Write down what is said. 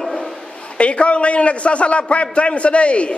Ikaw ngayon nagsasala five times a day.